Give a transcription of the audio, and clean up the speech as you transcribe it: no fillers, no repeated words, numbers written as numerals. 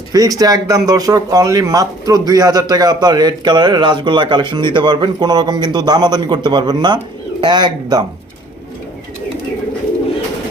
Fixed একদম দর্শক, only মাত্র 2000 টাকা আপনার রেড কালারের রাসগোল্লা কালেকশন দিতে পারবেন, কোনো রকম কিন্তু দামাদামি করতে পারবেন না, একদম।